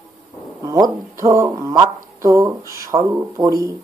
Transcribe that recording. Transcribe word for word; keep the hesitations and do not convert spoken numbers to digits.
মধ্য মাত্য স্বরূপরি।